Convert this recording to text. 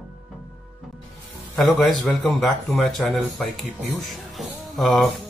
Hello guys, welcome back to my channel Pikey Piyush.